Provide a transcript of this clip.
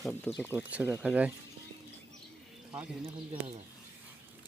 শব্দ তো করছে দেখা যায়।